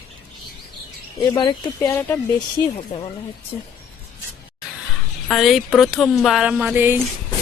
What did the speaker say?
এবার একটু পেয়ারাটা বেশি হবে মনে হচ্ছে। আর এই প্রথমবার আমার এই